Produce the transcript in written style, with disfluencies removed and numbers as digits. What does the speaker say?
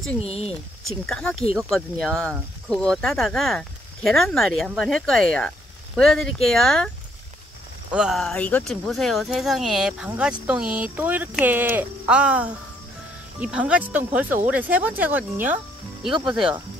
중이 지금 까맣게 익었거든요. 그거 따다가 계란말이 한번 할 거예요. 보여드릴게요. 와, 이것 좀 보세요. 세상에 방가지똥이 또 이렇게, 아, 이 방가지똥 벌써 올해 세 번째거든요. 이것 보세요.